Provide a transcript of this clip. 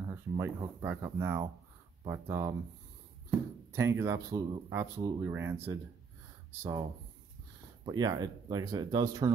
Actually might hook back up now, but tank is absolutely, absolutely rancid. So, but yeah, like I said, it does turn.